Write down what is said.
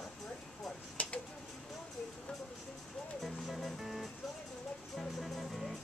For any price. It gets humiliated to live on the same planet as someone who designed an electronic abomination.